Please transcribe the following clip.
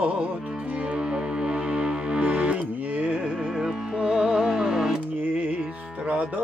И не по ней страдать.